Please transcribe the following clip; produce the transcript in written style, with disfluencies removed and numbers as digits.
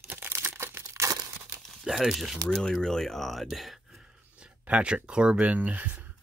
That is just really, really odd. Patrick Corbin.